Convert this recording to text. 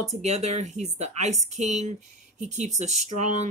Together. He's the Ice King. He keeps us strong.